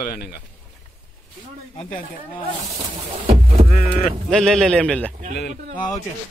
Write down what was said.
ఇంకా. అంతే అంతే. లేదు లేదు, ఏం లేదు. ఓకే.